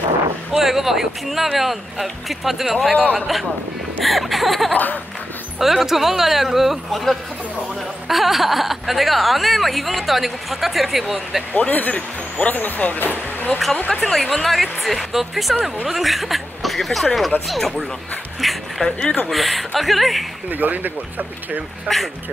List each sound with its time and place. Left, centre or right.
0.5 s speech: centre
4.7 s speech: left
5.6 s speech: centre
11.5 s speech: left
13.9 s speech: centre
18.9 s speech: left
19.3 s speech: centre
20.4 s speech: right
21.8 s speech: centre